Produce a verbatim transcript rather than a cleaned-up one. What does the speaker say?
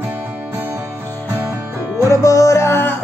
What about